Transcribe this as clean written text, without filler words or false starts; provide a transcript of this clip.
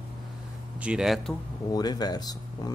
Direto ou reverso.